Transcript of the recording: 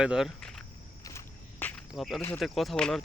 Weather. তো আপনাদের সাথে কথা বলার।